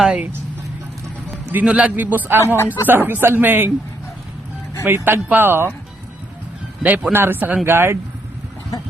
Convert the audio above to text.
Ay. Dinulag ni Boss Amo ang sarong salmeng. May tag pa, oh. Dai po narisa kang guard.